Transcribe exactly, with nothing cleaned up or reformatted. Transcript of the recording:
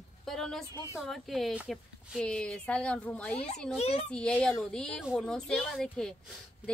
Pero no es justo, va, que, que, que salgan rumbo ahí, si no sé si ella lo dijo, no sé, va, de que, de